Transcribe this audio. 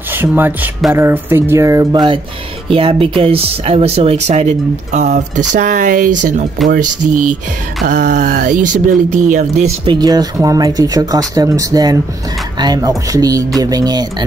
Much better figure. But yeah, because I was so excited of the size and of course the usability of this figure for my future customs, then I'm actually giving it a